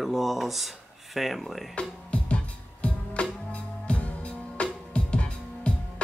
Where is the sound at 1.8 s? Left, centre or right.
Left.